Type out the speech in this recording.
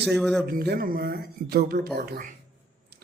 செய்வது அப்படிங்கிறத நம்ம இந்த தொகுப்பில் பார்க்கலாம்.